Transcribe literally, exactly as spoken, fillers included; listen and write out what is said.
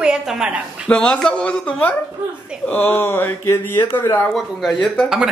Voy a tomar agua. ¿Nomás agua vas a tomar? Sí. Oh, qué dieta, mira, agua con galleta. I'm gonna